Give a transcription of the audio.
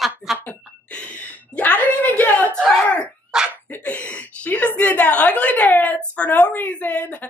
I didn't even get a turn. She just did that ugly dance for no reason.